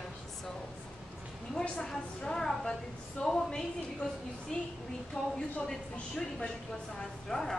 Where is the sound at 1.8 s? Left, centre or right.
Centre.